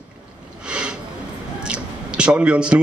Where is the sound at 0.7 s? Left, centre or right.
Centre.